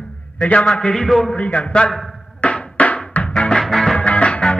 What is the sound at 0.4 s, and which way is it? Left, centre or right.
Speech, left.